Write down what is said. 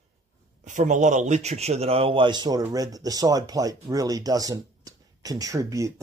From a lot of literature that I always sort of read, that the side plate really doesn't contribute.